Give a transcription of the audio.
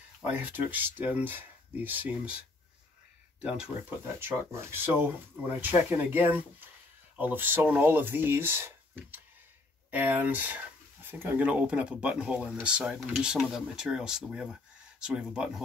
I have to extend these seams down to where I put that chalk mark. So when I check in again, I'll have sewn all of these, and I think I'm going to open up a buttonhole on this side and use some of that material so that we have a buttonhole.